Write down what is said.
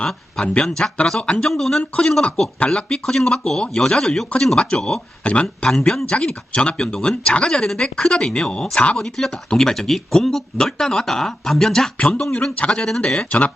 반변작. 따라서 안정도는 커지는 거 맞고 단락비 커지는 거 맞고 여자전류 커지는 거 맞죠. 하지만 반변작이니까 전압 변동은 작아져야 되는데 크다 돼 있네요. 4번이 틀렸다. 동기발전기 공극 넓다 나왔다. 반변작. 변동률은 작아져야 되는데 전압